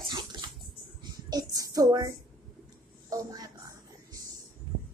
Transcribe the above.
It's 4. Oh my gosh.